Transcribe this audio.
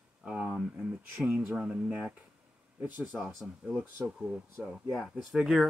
And the chains around the neck. It's just awesome. It looks so cool. So yeah, this figure,